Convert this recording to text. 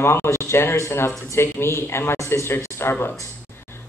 Mom was generous enough to take me and my sister to Starbucks.